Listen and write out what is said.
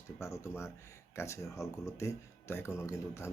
পারো তোমার কাছের হলগুলোতে। তো এখনও কিন্তু।